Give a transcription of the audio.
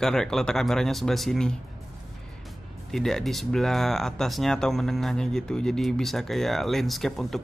letak kameranya sebelah sini, tidak di sebelah atasnya atau menengahnya gitu. Jadi bisa kayak landscape untuk